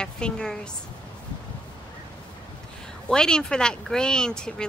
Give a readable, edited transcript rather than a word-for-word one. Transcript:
Our fingers, waiting for that grain to